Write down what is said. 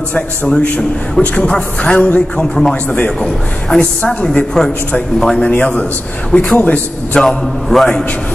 Tech solution, which can profoundly compromise the vehicle, and is sadly the approach taken by many others. We call this dumb rage.